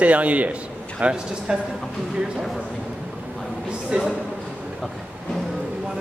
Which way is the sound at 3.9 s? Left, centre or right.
Centre.